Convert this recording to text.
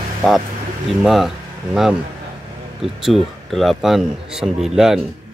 4, 5, 6, 7, 8, 9.